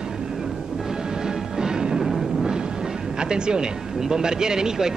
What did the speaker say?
Attenzione, un bombardiere nemico è